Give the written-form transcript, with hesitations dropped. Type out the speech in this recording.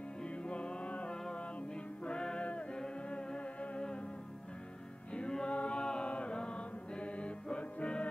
You are omnipresent. You are omnipotent.